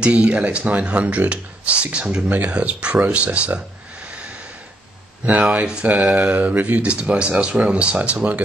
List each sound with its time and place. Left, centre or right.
0.0 s speech: right
5.4 s speech: centre
6.3 s speech: right